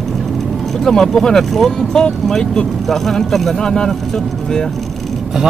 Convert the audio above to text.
Chut lamah pawh khan a tlawm khawp mai tut tah khan an tam na na na kha chu ve a.